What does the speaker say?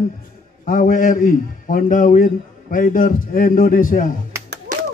HWRI, Honda Wind Riders Indonesia.